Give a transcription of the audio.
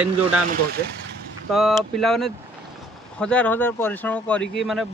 ଯେଉଁଟା ଆମେ କହୁଛେ, ତ ପିଲାମାନେ ହଜାର ହଜାର ପରିଶ୍ରମ କରିକି ମାନେ।